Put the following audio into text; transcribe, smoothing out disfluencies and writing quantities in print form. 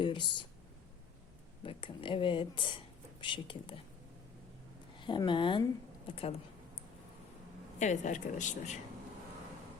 Bakın, evet, bu şekilde. Hemen bakalım. Evet arkadaşlar.